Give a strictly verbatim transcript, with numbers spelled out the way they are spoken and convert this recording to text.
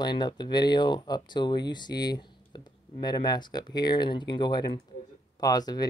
Playing up the video up till where you see the MetaMask up here, and then you can go ahead and pause the video.